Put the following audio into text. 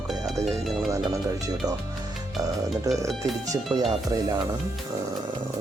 അത് ഞങ്ങൾ നല്ലോണം കഴിച്ചു കേട്ടോ. എന്നിട്ട് തിരിച്ചിപ്പോൾ യാത്രയിലാണ്.